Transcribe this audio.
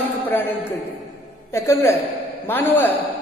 ಪ್ರಾಣಿ ಅಂತ ಕರಿತೀವಿ. ಯಾಕಂದ್ರೆ ಮಾನವ.